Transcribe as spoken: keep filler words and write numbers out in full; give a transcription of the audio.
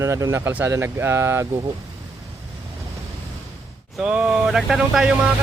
Na doon na kalsada nagguho. So, nagtanong tayo mga.